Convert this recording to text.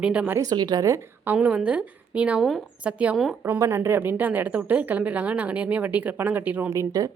அப்படின்ற மாதிரி சொல்லிடுறாரு. அவங்களும் வந்து மீனாவும் சத்யாவும் ரொம்ப நன்றி அப்படின்ட்டு அந்த இடத்த விட்டு கிளம்பிடுறாங்க. நாங்கள் நேர்மையாக வட்டிக்கு பணம் கட்டிடுறோம் அப்படின்ட்டு.